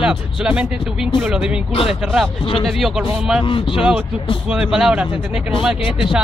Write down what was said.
Solamente tu vínculo los desvinculo de este rap. Yo te digo con normal, yo hago tu juego de palabras. ¿Entendés que normal que este ya